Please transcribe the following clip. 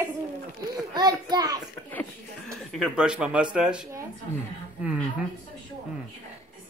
Mustache. You gonna brush my mustache? Yes. Mm-hmm. Mm.